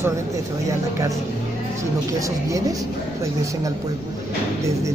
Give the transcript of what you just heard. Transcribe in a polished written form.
Solamente se vaya a la cárcel, sino que esos bienes regresen al pueblo. Desde